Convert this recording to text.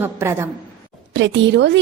శుభప్రదం. ప్రతిరోజు.